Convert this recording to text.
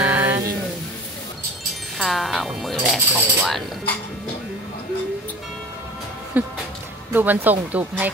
น ข้าวมื้อแรกของวัน ดูมันส่งจูบให้